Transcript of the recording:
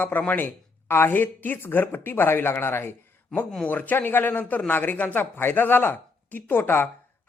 प्रमाणे आहे तीच घरपट्टी भरावी लागणार आहे. मग मोर्चा निघाल्यानंतर नागरिकांचा फायदा झाला की तोटा?